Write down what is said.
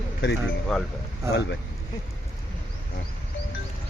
ખરીદીમાં? વાલભાઈ. વાલભાઈ. હા.